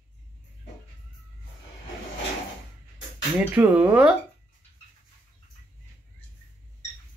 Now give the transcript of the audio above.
मिठू।